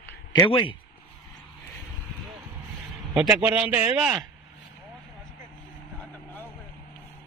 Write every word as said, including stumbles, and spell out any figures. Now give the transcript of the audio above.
¿Qué, güey? ¿No te acuerdas dónde es, va? No, se me hace que estaba tapado, güey.